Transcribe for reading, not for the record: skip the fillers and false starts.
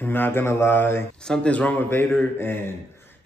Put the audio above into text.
I'm not gonna lie, something's wrong with Vader, and